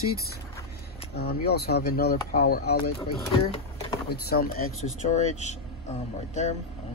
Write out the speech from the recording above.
Seats. You also have another power outlet right here with some extra storage right there.